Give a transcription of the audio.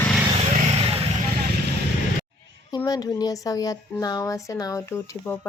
ইমান ধুনীয়া চাওক, ইয়াত নাও আছে, নাৱতো উঠিব।